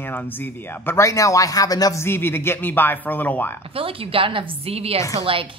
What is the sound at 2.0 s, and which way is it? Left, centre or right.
Speech, left.